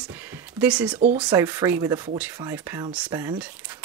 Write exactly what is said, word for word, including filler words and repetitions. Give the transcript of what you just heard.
This is also free with a forty-five pound spend.